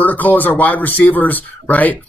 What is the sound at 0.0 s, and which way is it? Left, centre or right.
Speech, left.